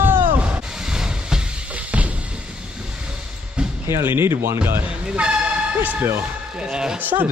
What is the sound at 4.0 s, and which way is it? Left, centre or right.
Speech, right.